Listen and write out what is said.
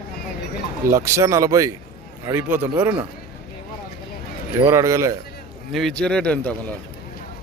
1,40,000 అడిగిపోతుండ్రు. ఎవరన్నా? ఎవరు అడగలే. నువ్వు ఇచ్చే రేట్ ఎంత మళ్ళా?